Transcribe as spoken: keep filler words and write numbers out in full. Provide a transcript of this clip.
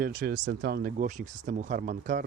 Czy jest centralny głośnik systemu Harman Kardon.